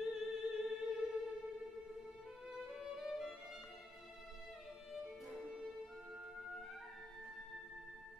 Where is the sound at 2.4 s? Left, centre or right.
Centre.